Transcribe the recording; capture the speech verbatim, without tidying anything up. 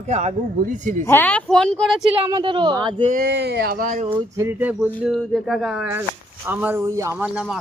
আগেও বলেছিলি। হ্যাঁ, ফোন করেছিল আমাদেরও। মাঝে আবার ওই ছেলেটা বললো যে কাকা আমার ওই আমার নাম।